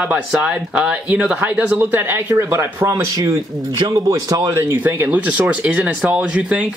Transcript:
By side. You know, the height doesn't look that accurate, but I promise you, Jungle Boy's taller than you think, and Luchasaurus isn't as tall as you think.